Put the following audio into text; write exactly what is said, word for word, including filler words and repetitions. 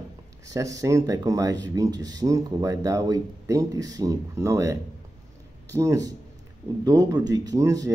sessenta com mais vinte e cinco vai dar oitenta e cinco, não é? quinze. O dobro de quinze.